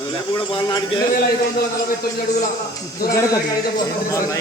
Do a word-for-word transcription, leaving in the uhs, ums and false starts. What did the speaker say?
రేపు కూడా బాల్ నాటికే. రెండు వేల ఐదు వందల నలభై తొమ్మిది అడుగుల దూరాన్ని లాగి ఐదో బహుమతిని.